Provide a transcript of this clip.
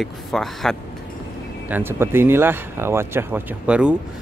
Fahd. Dan seperti inilah wajah-wajah baru.